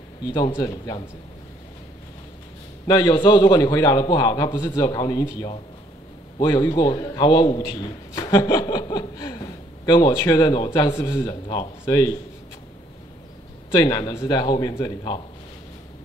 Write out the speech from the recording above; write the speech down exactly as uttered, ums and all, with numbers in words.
移动这里这样子。那有时候如果你回答的不好，它不是只有考你一题哦，我有遇过考我五题，跟我确认我这样是不是人哈，所以最难的是在后面这里哈。